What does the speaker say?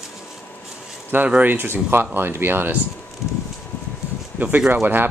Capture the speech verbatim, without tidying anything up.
It's not a very interesting plot line, to be honest. You'll figure out what happened.